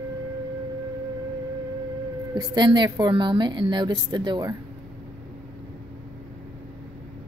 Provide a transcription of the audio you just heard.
We stand there for a moment and notice the door.